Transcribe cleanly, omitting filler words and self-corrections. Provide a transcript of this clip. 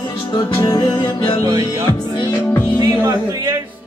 Tot ce mi-a lipsit mie. Sima, tu ești?